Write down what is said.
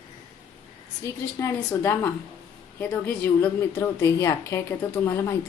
श्रीकृष्ण आणि सुदामा हे दोघे जिवलग मित्र होते. ही आख्यायिका तर तुम्हाला माहिती.